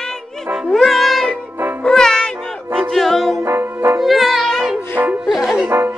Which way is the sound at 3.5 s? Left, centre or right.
Right.